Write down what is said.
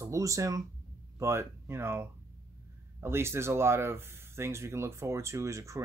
To lose him, but, you know, at least there's a lot of things we can look forward to. He's accruing